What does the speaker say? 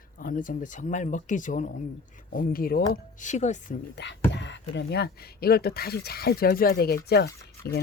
어느 정도 정말 먹기 좋은 온기로 식었습니다. 자, 그러면 이걸 또 다시 잘 저어줘야 되겠죠? 이거는.